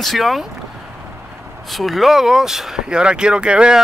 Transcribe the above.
Sus logos, y ahora quiero que vean.